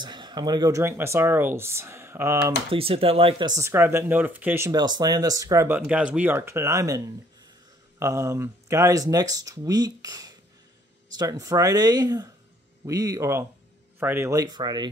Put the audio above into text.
I'm going to go drink my sorrows. Please hit that like, that subscribe, that notification bell. Slam that subscribe button, guys. We are climbing. Guys, next week, starting Friday, late Friday.